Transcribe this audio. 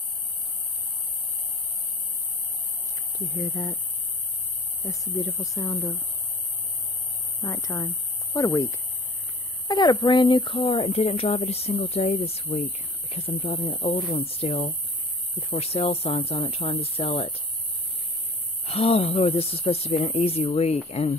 Do you hear that? That's the beautiful sound of nighttime. What a week. I got a brand new car and didn't drive it a single day this week because I'm driving an old one still with for sale signs on it trying to sell it. Oh, Lord, this was supposed to be an easy week, and